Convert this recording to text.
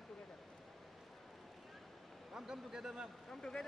Together. Ma'am, come together, ma'am. Come together.